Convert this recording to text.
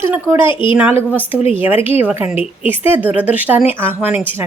కూడా ఈ 4 వస్తువులు ఎవరికీ ఇవ్వకండి. ఇస్తే దురదృష్టాన్ని ఆహ్వానించిన.